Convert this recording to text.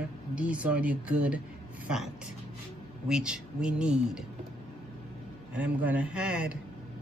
These are the good fat which we need. And I'm gonna add